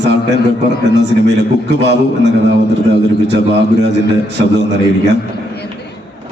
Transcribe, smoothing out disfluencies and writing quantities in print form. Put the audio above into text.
Salt and pepper എന്ന സിനിമയിലെ cook Babu എന്ന കഥാപാത്രത്തെ അവതരിപ്പിച്ച ബാബുരാജിന്റെ ശബ്ദം ഒന്ന് അനുകരിക്കാം.